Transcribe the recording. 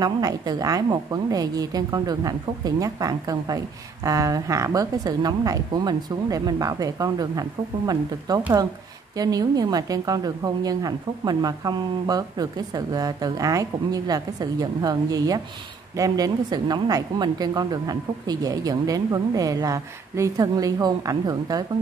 Nóng nảy tự ái một vấn đề gì trên con đường hạnh phúc thì nhắc bạn cần phải hạ bớt cái sự nóng nảy của mình xuống để mình bảo vệ con đường hạnh phúc của mình được tốt hơn. Chứ nếu như mà trên con đường hôn nhân hạnh phúc mình mà không bớt được cái sự tự ái cũng như là cái sự giận hờn gì á, đem đến cái sự nóng nảy của mình trên con đường hạnh phúc thì dễ dẫn đến vấn đề là ly thân ly hôn, ảnh hưởng tới vấn.